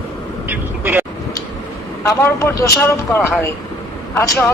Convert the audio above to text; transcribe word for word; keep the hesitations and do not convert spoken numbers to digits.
আমার উপর দোষারোপ করা হয়। আজকে।